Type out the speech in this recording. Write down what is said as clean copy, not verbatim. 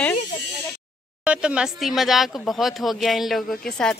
तो मस्ती मजाक बहुत हो गया इन लोगों के साथ।